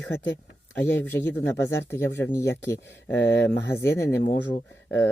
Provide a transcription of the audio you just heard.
А я як вже їду на базар, то я вже в ніякі магазини не можу.